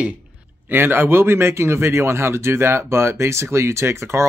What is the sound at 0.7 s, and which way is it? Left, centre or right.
Speech, right.